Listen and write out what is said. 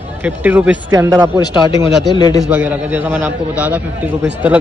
50 rupees के अंदर आपको स्टार्टिंग हो जाती है लेडीज़ वगैरह का, जैसा मैंने आपको बताया था 50 रुपीज़ तक।